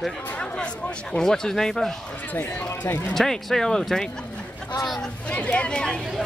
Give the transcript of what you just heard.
Well, what's his name? Tank. Tank. Tank, say hello, Tank. Devin.